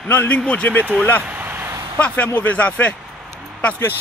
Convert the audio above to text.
Nan liy Bondye mete w la, pa fè move zafè, paske.